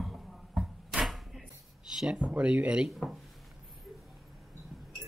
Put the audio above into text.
Chef, what are you adding?